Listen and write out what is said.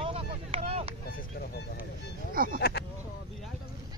कोशिश करो, होगा।